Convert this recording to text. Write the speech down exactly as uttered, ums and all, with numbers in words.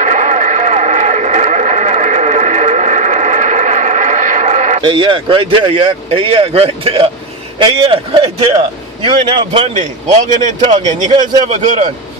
Hey, Yak, right there, Yak. Hey, Yak, right there. Hey, Yak, right there. You and Al Bundy, walking and talking. You guys have a good one.